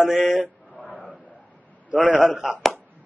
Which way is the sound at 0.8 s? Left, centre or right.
Right.